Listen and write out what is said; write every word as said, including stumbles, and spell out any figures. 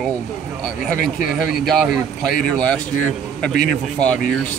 Old. I mean, having having a guy who played here last year, had been here for five years.